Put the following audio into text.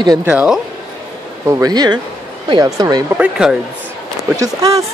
You can tell, over here, we have some Rainbow Brick cards, which is awesome.